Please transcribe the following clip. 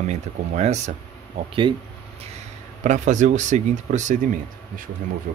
Ferramenta como essa, ok? Para fazer o seguinte procedimento. Deixa eu remover.